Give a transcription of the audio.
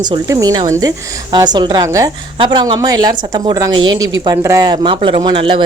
சொல்லிட்டு மீனா வந்து சொல்கிறாங்க. அப்புறம் அவங்க அம்மா எல்லாரும் சத்தம் போடுறாங்க, ஏண்டி இப்படி பண்ணுற, மாப்பிள்ளை ரொம்ப நல்லவர்.